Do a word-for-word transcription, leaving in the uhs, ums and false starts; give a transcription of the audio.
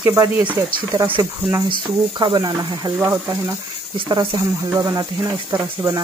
उसके बाद ये इसे अच्छी तरह से भूनना है, सूखा बनाना है। हलवा होता है ना, जिस तरह से हम हलवा बनाते हैं ना, इस तरह से बना।